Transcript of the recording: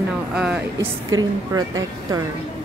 Screen protector.